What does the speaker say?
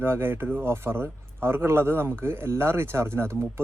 ഭാഗമായിട്ടൊരു offer അവർക്കുള്ളത് നമുക്ക് എല്ലാ റീചാർജിനകത്തും 30